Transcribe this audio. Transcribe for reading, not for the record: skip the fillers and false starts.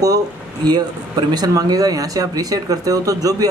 को ये परमिशन मांगेगा, यहाँ से आप रीसेट करते हो तो जो भी